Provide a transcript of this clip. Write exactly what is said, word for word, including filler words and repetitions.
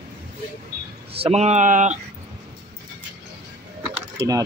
Sa mga tina-